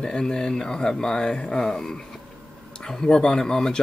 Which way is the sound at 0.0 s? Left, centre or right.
Centre.